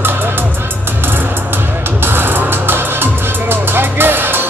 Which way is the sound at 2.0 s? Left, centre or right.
Right.